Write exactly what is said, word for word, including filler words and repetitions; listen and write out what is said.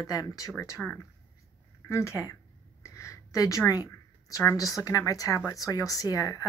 Them to return. Okay. The dream. Sorry, I'm just looking at my tablet so you'll see a,